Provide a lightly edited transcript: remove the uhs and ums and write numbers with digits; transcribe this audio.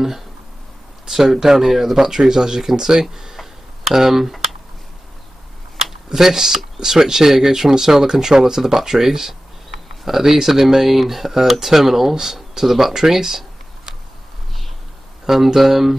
So down here are the batteries, as you can see. This switch here goes from the solar controller to the batteries. These are the main terminals to the batteries, and